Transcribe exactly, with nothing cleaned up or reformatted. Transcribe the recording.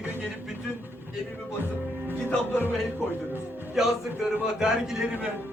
Gün gelip bütün evimi basıp kitaplarıma el koydunuz. Yazdıklarıma, dergilerime.